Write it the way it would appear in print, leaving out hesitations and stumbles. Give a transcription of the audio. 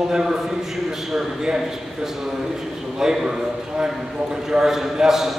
Never feed sugar syrup again just because of the issues of labor and time and broken jars and mess and